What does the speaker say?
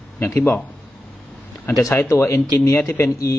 อย่างที่บอก อาจจะใช้ตัว EnGenius ที่เป็น E